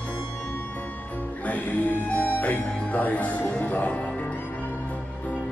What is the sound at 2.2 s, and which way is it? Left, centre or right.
Music, left.